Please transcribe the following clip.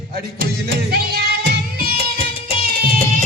அடிக்குயிலே.